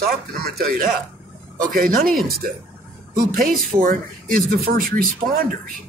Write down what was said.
Stockton, I'm going to tell you that. Okay, none of yous do. Who pays for it is the first responders.